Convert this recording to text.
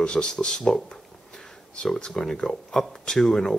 Us the slope. So it's going to go up 2 and over.